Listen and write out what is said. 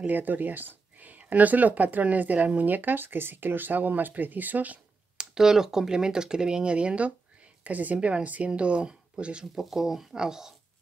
Aleatorias. A no ser los patrones de las muñecas, que sí que los hago más precisos. Todos los complementos que le voy añadiendo casi siempre van siendo, pues es un poco a ojo.